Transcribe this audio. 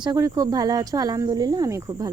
আশা করি খুব ভালো আছো। আলহামদুলিল্লাহ আমি খুব ভালো।